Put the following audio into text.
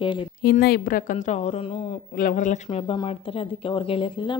ಹೇಳಿ. ಇನ್ನು ಇಬ್ಬರು ಅಕ್ಕಂದ್ರು ಅವರೂ ವರಲಕ್ಷ್ಮಿ ಹಬ್ಬ ಮಾಡ್ತಾರೆ, ಅದಕ್ಕೆ ಅವ್ರಿಗೆ ಹೇಳಿರಲಿಲ್ಲ.